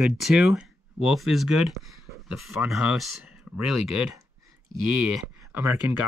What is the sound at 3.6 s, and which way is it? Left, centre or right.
Speech, left.